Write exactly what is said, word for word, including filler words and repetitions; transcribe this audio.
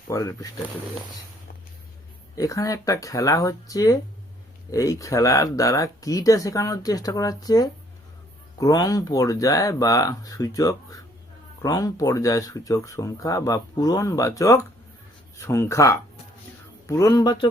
পরের পৃষ্ঠা চলে যাচ্ছে। এখানে একটা খেলা হচ্ছে। এই খেলার দ্বারা কিটা শেখানোর চেষ্টা করা হচ্ছে? ক্রম পর্যায় বা সূচক, ক্রম পর্যায় সূচক সংখ্যা বা পূরণবাচক সংখ্যা, পূরণবাচক।